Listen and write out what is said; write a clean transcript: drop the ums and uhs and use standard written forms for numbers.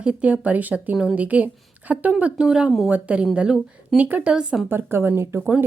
ಸಾಹಿತ್ಯ ಪರಿಷತ್ತಿನೊಂದಿಗೆ 1930ರಿಂದಲೂ ನಿಕಟ ಸಂಪರ್ಕವನ್ನಿಟ್ಟುಕೊಂಡಿದ್ದರು.